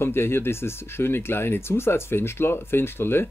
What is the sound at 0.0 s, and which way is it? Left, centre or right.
Speech, left.